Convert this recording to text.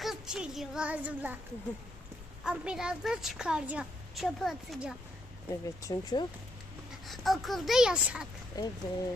Kız çiğniyor ağzımla. Ama biraz da çıkaracağım. Çöpe atacağım. Evet çünkü. Okulda yasak. Evet.